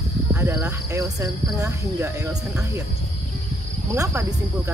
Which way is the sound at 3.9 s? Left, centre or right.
Centre.